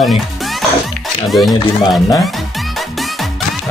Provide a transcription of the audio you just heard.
Nih adanya di mana.